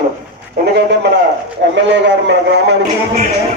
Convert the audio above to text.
ఎందుకంటే మన ఎమ్మెల్యే గారు మన గ్రామానికి.